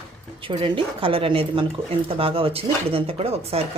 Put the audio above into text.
చూడండి, కలర్ అనేది మనకు ఎంత బాగా వచ్చింది. ఇప్పుడు ఇదంతా కూడా ఒకసారి.